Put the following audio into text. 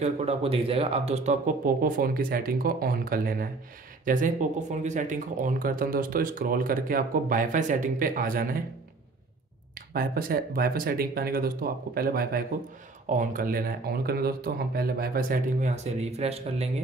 Code आपको दिख जाएगा। अब दोस्तों आपको पोको फ़ोन की सेटिंग को ऑन कर लेना है। जैसे ही पोको फ़ोन की सेटिंग को ऑन करता हूँ दोस्तों, स्क्रॉल करके आपको वाईफाई सेटिंग पे आ जाना है। वाईफाई सेटिंग पे आने का दोस्तों आपको पहले वाईफाई को ऑन कर लेना है। ऑन करने दोस्तों हम पहले वाईफाई सेटिंग को यहाँ से रिफ्रेश कर लेंगे।